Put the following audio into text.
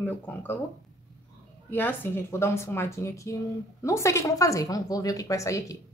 Meu côncavo. E é assim, gente, vou dar uma esfumadinha aqui. Não sei o que que eu vou fazer, vou ver o que que vai sair aqui.